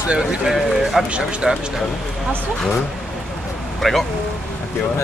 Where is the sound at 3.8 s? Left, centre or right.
Centre.